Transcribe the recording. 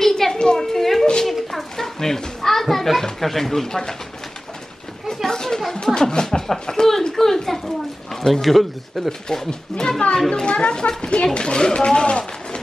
Lite fartyg, det var inget pasta. Nils, kanske en guldtacka. Kanske jag får en telefon. Guldtelefon. En guldtelefon. Vi har bara några paket kvar.